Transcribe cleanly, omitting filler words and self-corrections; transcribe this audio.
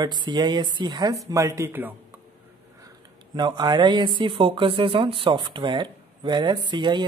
But CISC has multiclock. Now RISC focuses on software, whereas